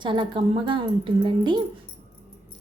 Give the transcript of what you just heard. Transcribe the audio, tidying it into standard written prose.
చాలా కమ్మగా ఉంటుందండి.